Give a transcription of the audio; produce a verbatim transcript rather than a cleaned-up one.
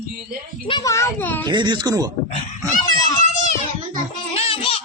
ఇదే తీసుకో నువ్వు.